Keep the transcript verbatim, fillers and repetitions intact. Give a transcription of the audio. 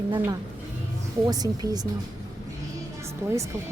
Не на осінь пізню. З блискавкою.